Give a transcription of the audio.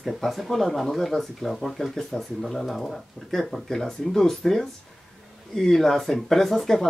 Que pase por las manos del reciclador, porque es el que está haciendo la labor. ¿Por qué? Porque las industrias y las empresas que